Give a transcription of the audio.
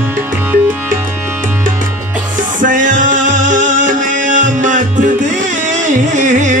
सया नेमत दे।